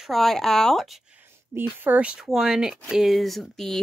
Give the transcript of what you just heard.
Try out. The first one is the